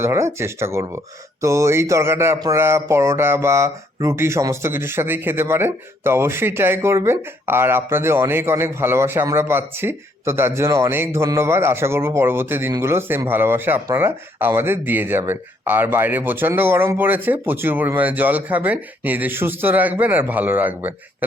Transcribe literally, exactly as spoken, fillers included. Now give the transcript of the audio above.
ধরার চেষ্টা করব। তো এই তরকাটা আপনারা পরোটা বা রুটি সমস্ত কিছুর সাথেই খেতে পারেন। তো অবশ্যই ট্রাই করবেন। আর আপনাদের অনেক অনেক ভালোবাসা আমরা পাচ্ছি, তো তার জন্য অনেক ধন্যবাদ। আশা করব পরবর্তী দিনগুলো সেম ভালোবাসা আপনারা আমাদের দিয়ে যাবেন। আর বাইরে প্রচণ্ড গরম পড়েছে, প্রচুর পরিমাণে জল খাবেন, নিজেদের সুস্থ রাখবেন আর ভালো রাখবেন।